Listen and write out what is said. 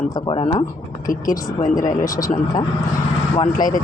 అంతా కూడాను కిక్కిరిసిపోయింది railway station అంతా. వంటలు అయితే.